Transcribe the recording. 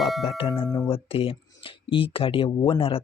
ಬಟನನ್ನು ಒತ್ತಿ. ಈ ಗಾಡಿಯ ಓನರ್.